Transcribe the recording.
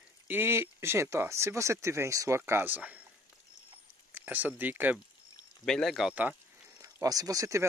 E, gente, ó, se você tiver em sua casa, essa dica é bem legal, tá? Ó, se você tiver